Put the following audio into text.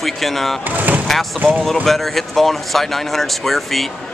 We can pass the ball a little better, hit the ball inside 900 square feet.